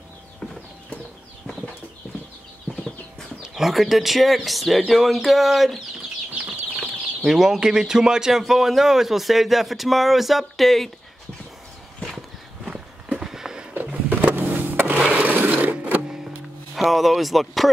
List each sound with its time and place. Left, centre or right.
2.7 s clip-clop: centre
3.5 s a man's voice: centre
7.2 s a man's voice: centre
12.6 s walk: centre
13.8 s a sound: right
15.0 s a sound: right
15.2 s a sound: right
15.6 s music: right
16.7 s speech: centre